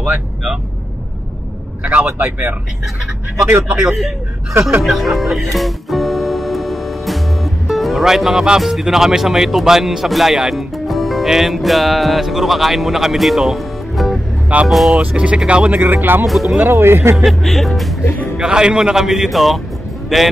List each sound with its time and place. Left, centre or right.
1.8 s a man's voice: right
2.0 s speech: right
4.8 s speech: centre
14.5 s speech: right
15.8 s speech: right
17.2 s speech: centre
18.4 s a man's voice: centre